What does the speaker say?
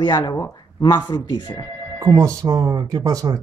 Diálogo más fructífero. ¿Cómo son? ¿Qué pasos?